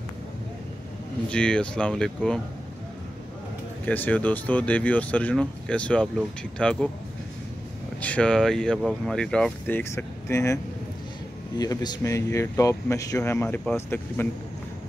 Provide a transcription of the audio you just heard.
जी अस्सलाम वालेकुम, कैसे हो दोस्तों, देवी और सर्जनों, कैसे हो आप लोग, ठीक ठाक हो? अच्छा, ये अब आप हमारी राफ्ट देख सकते हैं। ये अब इसमें ये टॉप मैश जो है हमारे पास तकरीबन।